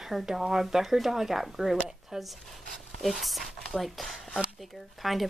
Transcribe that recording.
Her dog, but her dog outgrew it because it's like a bigger kind of.